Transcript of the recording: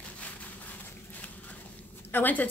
I went to